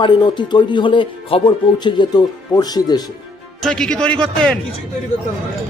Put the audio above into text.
নথি তৈরি হলে খবর পৌঁছে যেত পড়শি দেশে। কি কি তৈরি করতেন? কিছুই তৈরি করতাম না।